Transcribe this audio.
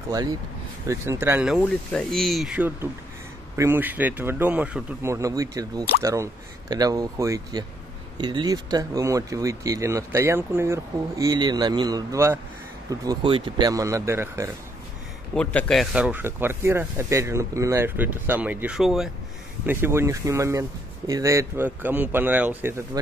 Клалит, то есть центральная улица. И еще тут преимущество этого дома, что тут можно выйти с двух сторон. Когда вы выходите из лифта, вы можете выйти или на стоянку наверху, или на -2. Тут вы выходите прямо на Дерех Эрец. Вот такая хорошая квартира. Опять же напоминаю, что это самая дешевая на сегодняшний момент. Из-за этого, кому понравился этот вариант,